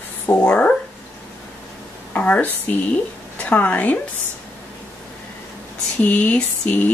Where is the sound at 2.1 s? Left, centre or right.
Left.